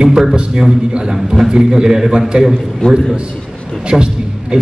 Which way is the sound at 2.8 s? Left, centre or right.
Left.